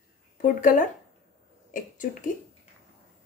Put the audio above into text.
Food colour एक चुटकी।